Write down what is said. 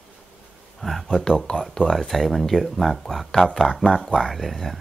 เพราะตัวเกาะตัวอาศัยมันเยอะมากกว่ากาฝากมากกว่าเลยนะ